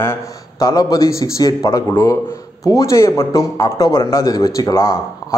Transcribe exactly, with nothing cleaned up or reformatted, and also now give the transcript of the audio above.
தளபதி sixty eight படக்குழு பூஜையை மட்டும் அக்டோபர் ரெண்டாம் தேதி வச்சுக்கலாம்.